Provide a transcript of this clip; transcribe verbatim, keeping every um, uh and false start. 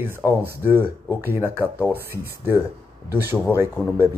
onze deux وكاينه quatorze six deux. Deux chevaux غيكونوا ما.